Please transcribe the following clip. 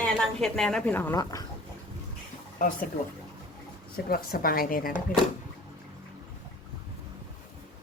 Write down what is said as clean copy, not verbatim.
น่นั่งเฮ็ดแน่นะพี่น้องเนาะ เอาสะดวก สะดวกสบายเลยนะพี่น้อง